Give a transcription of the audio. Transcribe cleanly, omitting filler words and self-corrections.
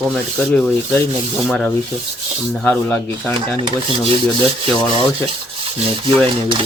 Comment કરવી હોય એ કરી નાખજો અમારા વિશે, તમને સારું લાગે, કારણ કે આની પછીનો વિડીયો 10K વાળો આવશે અને ક્યુએનએ વિડીયો.